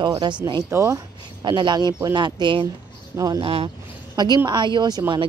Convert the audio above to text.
Oras na ito, panalangin po natin, no, na maging maayos yung mga